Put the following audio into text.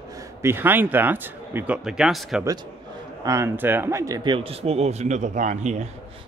Behind that, we've got the gas cupboard, and I might be able to just walk over to another van here.